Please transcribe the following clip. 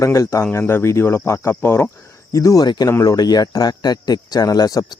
விவரங்கள் தாங்க அந்த வீடியோவில் பார்க்க போகிறோம். இது வரைக்கும் நம்மளுடைய டிராக்டர் டெக் சேனலை.